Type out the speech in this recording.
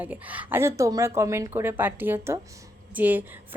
লাগে। আচ্ছা, তোমরা কমেন্ট করে পাঠিও তো যে।